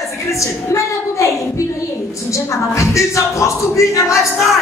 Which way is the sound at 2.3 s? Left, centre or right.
Left.